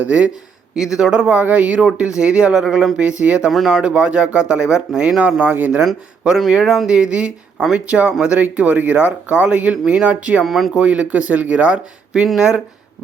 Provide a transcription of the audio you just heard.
இது தொடர்பாக ஈரோட்டில் செய்தியாளர்களிடம் பேசிய தமிழ்நாடு பாஜக தலைவர் நயினார் நாகேந்திரன், வரும் 7ஆம் தேதி அமித்ஷா மதுரைக்கு வருகிறார். காலையில் மீனாட்சி அம்மன் கோயிலுக்கு செல்கிறார். பின்னர்.